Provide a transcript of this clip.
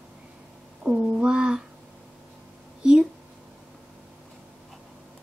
おわゆ。